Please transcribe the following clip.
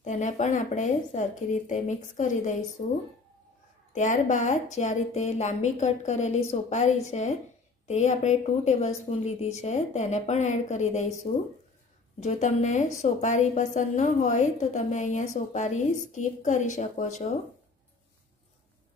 તેને પણ આપણે સરખી રીતે મિક્સ કરી દઈશું. ત્યારબાદ જે આ રીતે લાંબી કટ કરેલી સોપારી છે તે આપણે 2 ટેબલ સ્પૂન લીધી છે, તેને પણ એડ કરી દઈશું. જો તમને સોપારી પસંદ ન હોય તો તમે અહીંયા સોપારી સ્કીપ કરી શકો છો.